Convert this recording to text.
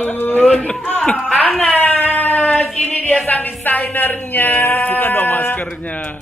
Anas, ini dia sang desainernya. Buka dong maskernya.